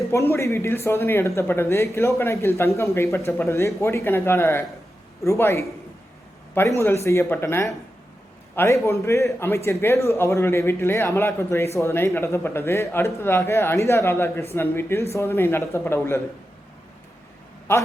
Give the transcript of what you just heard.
பொன்முடி வீட்டில் சோதனை நடத்தப்பட்டது. கிலோ கணக்கில் தங்கம் கைப்பற்றப்பட்டது. கோடிக்கணக்கான ரூபாய் பறிமுதல் செய்யப்பட்டன. அதேபோன்று அமைச்சர் வேலு அவர்களுடைய வீட்டிலே அமலாக்கத்துறை சோதனை நடத்தப்பட்டது. அடுத்ததாக அனிதா ராதாகிருஷ்ணன் வீட்டில் சோதனை நடத்தப்பட உள்ளது.